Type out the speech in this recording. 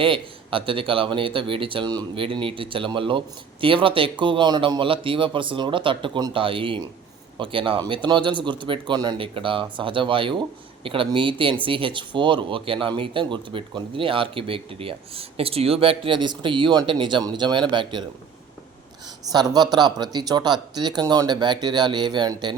అత్యధిక లవణీయత, వేడి నీటి చలమల్లో తీవ్రత ఎక్కువగా ఉండడం వల్ల తీవ్ర పరిస్థితులు కూడా తట్టుకుంటాయి. ఓకేనా? మిథనోజన్స్ గుర్తుపెట్టుకోండి. ఇక్కడ సహజ వాయువు, ఇక్కడ మీథేన్ CH4. ఓకేనా? మీథేన్ గుర్తుపెట్టుకోండి. దీన్ని archae bacteria. Next you bacteria తీసుకుంటే యూ అంటే నిజం, నిజమైన బ్యాక్టీరియా. సర్వత్రా ప్రతి చోట అత్యధికంగా ఉండే బ్యాక్టీరియాలు ఏవి అంటే.